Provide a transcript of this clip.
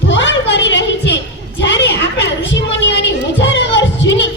ધોવાણ કરી રહી છે. જ્યારે આપણા ઋષિમુનિઓની હજારો વર્ષ જૂની.